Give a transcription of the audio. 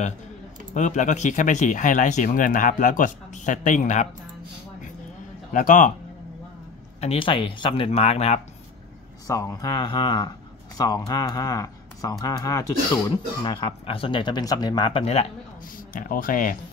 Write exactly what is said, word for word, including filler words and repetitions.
ปุ๊บแล้วก็คลิกให้เป็นสีไฮไลท์สีน้ำเงินนะครับ แล้วกด setting นะครับ แล้วก็ อันนี้ใส่ subnet mask นะครับ สองห้าห้า สองห้าห้า สองห้าห้าจุดศูนย์ นะครับอ่ะส่วนใหญ่จะเป็น subnet mask แบบนี้แหละ อ่ะโอเค